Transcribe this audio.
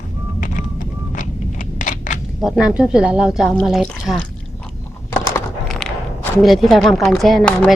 รดน้ำชุ่มเสร็จแล้วเราจะเอาเมล็ดค่ะ เมล็ดที่เราทำการแช่น้ำไว้